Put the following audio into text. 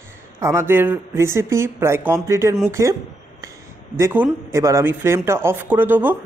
আমাদের রেসিপি প্রায় কমপ্লিটের মুখে। দেখুন, এবার আমি ফ্লেমটা অফ করে দেবো।